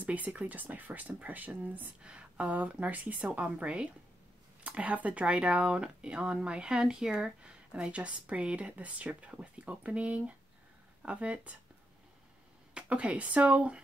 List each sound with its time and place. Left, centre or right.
0.0 s speech: right
2.0 s speech: right
12.9 s speech: right